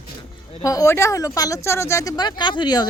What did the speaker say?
ওইটা হলো পালচরও যাইতে পারে, কাথুরিয়াও।